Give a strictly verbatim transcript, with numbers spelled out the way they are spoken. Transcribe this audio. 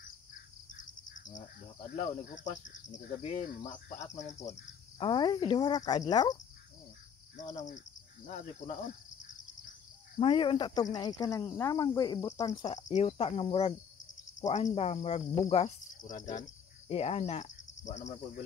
Nga duha ka adlaw naghupas ni kagabi maakpaak naman pod. Ay, duha ra ka adlaw? Oo. Mao nang naa jud punaon. Mayo unta tog na ka nang namanggoy ibutang sa yuta nga murag kuan ba, murag bugas. Kuradan. Iana. Wa naman po.